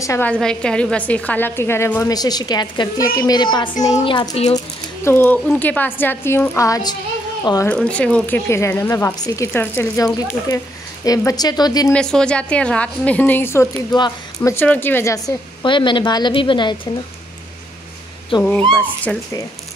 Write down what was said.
शहबाज भाई कह रही हूँ, बस ये खाला के घर है, वो हमेशा शिकायत करती है कि मेरे पास नहीं आती हो, तो उनके पास जाती हूँ आज और उनसे होके फिर है ना मैं वापसी की तरफ चली जाऊँगी, क्योंकि बच्चे तो दिन में सो जाते हैं, रात में नहीं सोती दुआ मच्छरों की वजह से। ओए मैंने बाल अभी बनाए थे ना, तो बस चलते हैं।